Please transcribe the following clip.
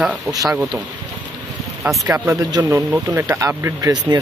ও স্বাগতম। আজকে আপনাদের জন্য নতুন একটা আপডেট ড্রেস নিয়ে।